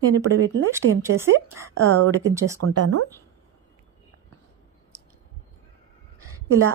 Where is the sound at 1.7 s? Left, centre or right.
Right.